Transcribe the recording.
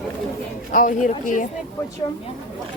А огірки? Почем?